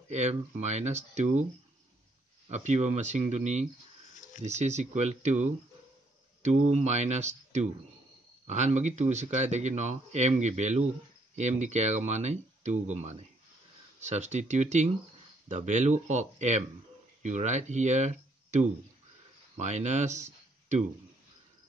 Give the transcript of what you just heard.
M minus 2 ꯑꯄꯤꯕ ꯃꯁꯤꯡꯗꯨꯅꯤ. This is equal to 2 minus 2. ꯑꯍꯥꯟꯕꯒꯤ 2 ꯁꯤ ꯀꯥꯏꯗꯒꯤꯅꯣ? M ꯒꯤ value, M ꯗꯤ ꯀꯌꯥꯒ ꯃꯥꯟꯅꯩ? 2 ꯒ ꯃꯥꯟꯅꯩ. Substituting the value of m, you write here 2 minus 2.